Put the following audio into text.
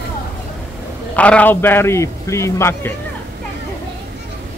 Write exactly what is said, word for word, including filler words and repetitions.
Aralberry Flea Market.